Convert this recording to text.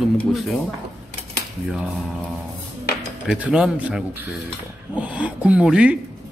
먹고 있어요. 이야, 베트남 쌀국수예요, 이거. 국물이?